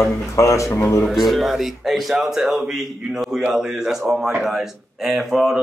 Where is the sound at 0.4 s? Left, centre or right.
Left.